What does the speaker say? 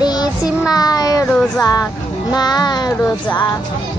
ดีที่ไม่รู้จักไม่รู้จัก